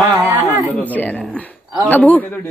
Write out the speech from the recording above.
अब।